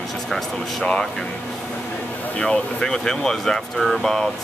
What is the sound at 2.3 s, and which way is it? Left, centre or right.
Speech, centre.